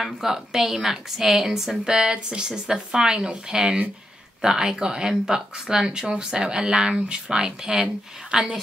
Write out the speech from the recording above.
I've got Baymax here and some birds. This is the final pin that I got in BoxLunch, also a Loungefly pin. And this